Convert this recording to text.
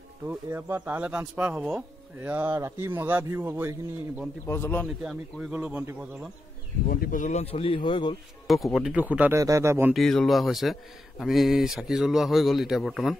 তো ইয়াৰ পৰা তালৈ ট্ৰান্সফাৰ হ'ব। এয়া ৰাতি মজা ভিউ হ'ব। এইখিনি বন্তি প্ৰজ্বলন এতিয়া আমি কৰি গ'লোঁ, বন্তি প্ৰজ্বলন চলি হৈ গ'ল। প্ৰতিটো খুঁটাতে এটা এটা বন্তি জ্বলোৱা হৈছে। আমি চাকি জ্বলোৱা হৈ গ'ল এতিয়া বৰ্তমান।